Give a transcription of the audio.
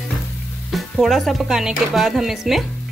थोड़ा सा पकाने के बाद हम इसमें